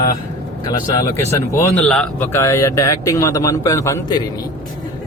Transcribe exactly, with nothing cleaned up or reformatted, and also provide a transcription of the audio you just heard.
ಕಲಶ ಲೊಕೇಶನ್ ಪೋಂದಿಲ್ಲ. ಬೊಕ ಎಡ್ಡೆ ಆಕ್ಟಿಂಗ್ ಮಾತ ಮನ್ಪೆ ಪಂತೀರಿ ನೀ.